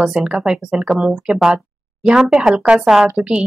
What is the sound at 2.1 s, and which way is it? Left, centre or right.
Speech, centre.